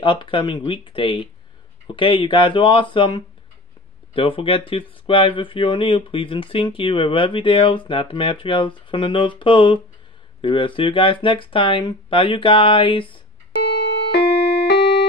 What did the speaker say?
Upcoming weekday. Okay, you guys are awesome. Don't forget to subscribe if you're new. Please and thank you. I love you, videos, not the materials from the North Pole. We will see you guys next time. Bye, you guys.